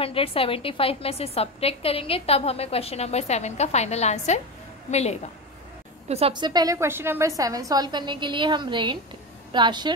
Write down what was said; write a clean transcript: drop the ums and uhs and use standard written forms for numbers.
175 में से सब्ट्रैक्ट करेंगे, तब हमें क्वेश्चन नंबर 7 का फाइनल आंसर मिलेगा। तो सबसे पहले question number 7 solve करने के लिए हम रेंट, राशन।